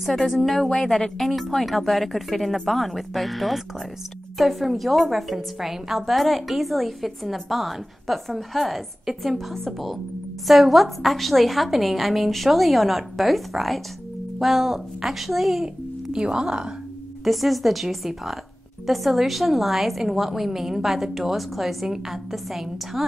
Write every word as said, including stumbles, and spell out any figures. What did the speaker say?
So there's no way that at any point Alberta could fit in the barn with both doors closed. So from your reference frame, Alberta easily fits in the barn, but from hers, it's impossible. So what's actually happening? I mean, surely you're not both right. Well, actually, you are. This is the juicy part. The solution lies in what we mean by the doors closing at the same time.